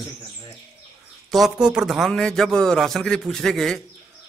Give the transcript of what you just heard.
तो आपको प्रधान ने जब राशन के लिए पूछने गए।